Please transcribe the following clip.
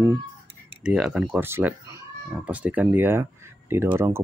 Dia akan korslet. Nah, pastikan dia didorong ke